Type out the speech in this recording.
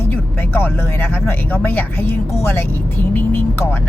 หยุดไว้ก่อนเลยนะคะพี่หน่อยเองก็ไม่อยากให้ยื่นกู้อะไรอีกทิ้งนิ่งๆก่อน